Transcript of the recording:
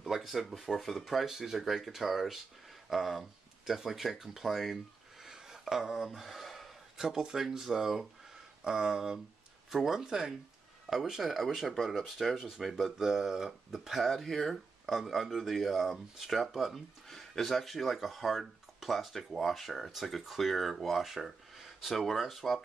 Like I said before, for the price, these are great guitars. Definitely can't complain. Couple things though. For one thing, I wish I brought it upstairs with me, but the pad here under the strap button is actually like a hard plastic washer. It's like a clear washer. So when I swapped